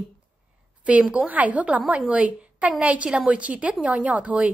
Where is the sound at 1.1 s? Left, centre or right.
Right.